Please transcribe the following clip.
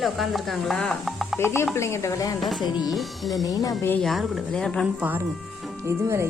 உட்காந்துருக்காங்களா? பெரிய பிள்ளைங்கிட்ட விளையாண்டா சரி, இந்த நெய்னா பையன் யாரு கூட விளையாடுறான்னு பாருங்க. இது மேலே.